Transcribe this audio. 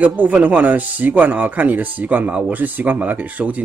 这个部分的话呢，习惯啊，看你的习惯吧。我是习惯把它给收进。